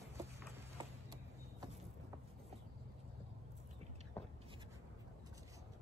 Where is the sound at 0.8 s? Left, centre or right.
Centre.